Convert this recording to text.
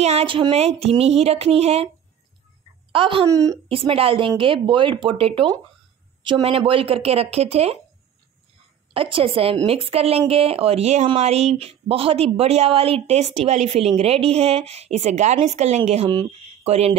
आंच हमें धीमी ही रखनी है। अब हम इसमें डाल देंगे बॉइल्ड पोटैटो जो मैंने बॉईल करके रखे थे। अच्छे से मिक्स कर लेंगे और ये हमारी बहुत ही बढ़िया वाली टेस्टी वाली फिलिंग रेडी है। इसे गार्निश कर लेंगे हम कोरिएंडर।